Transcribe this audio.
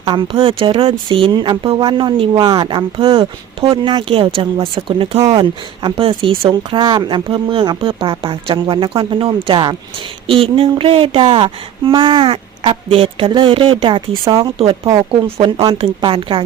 อำเภอเจริญศิลป์อำเภอวานนนิวาสอำเภอโพนนาแก้วจังหวัดสกลนครอำเภอศรีสงครามอำเภอเมืองอำเภอป่าปากจังหวัดนครพนมจ้าอีกหนึ่งเรดาร์มาอัปเดตกันเลยเรดาร์ที่2ตรวจพอกลุ่มฝนอ่อนถึงปานกลาง